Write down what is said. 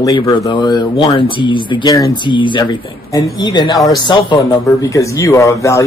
Labor, the warranties, the guarantees, everything. And even our cell phone number, because you are a valuable.